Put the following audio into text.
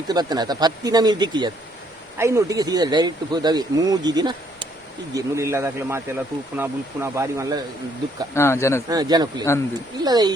ಬತ್ತನ ಆತ ಪತ್ತಿನ ಮೀನು ದಿಕ್ಕಿ ಜತ್ ಐನೂಟಿಗೆ ಸೀದಾ ಡೈರೆಕ್ಟ್ ಪೋದವಿ 3 ದಿನ ಇಜ್ಜೆ ಮುಲಿಲ್ಲದಾಗಲ ಮಾತೆಲ್ಲ ತೂಪುನ ಬುಲ್ಪುನ ಬಾರಿ ಮಲ್ಲ ದುಃಖ. ಜನ. ಜನಕುಲೆ. ಅಂದ್. ಇಲ್ಲದ.